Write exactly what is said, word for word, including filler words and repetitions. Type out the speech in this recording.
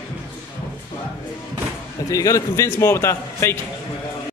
That's it. You gotta convince more with that fake.